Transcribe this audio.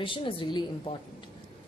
Is really important.